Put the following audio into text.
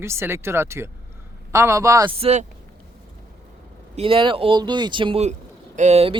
Gibi selektör atıyor. Ama bazısı ileri olduğu için bu bir